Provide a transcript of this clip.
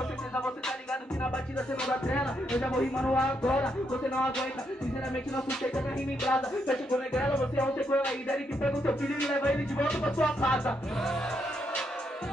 Com certeza você tá ligado que na batida você não dá trela. Eu já vou rimando agora, você não aguenta. Sinceramente não sustenta minha rima em brasa. Fecha com Negrela, você é um sequela. E Derek pega o seu filho e leva ele de volta pra sua casa.